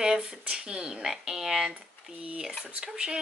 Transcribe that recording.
15, and the subscription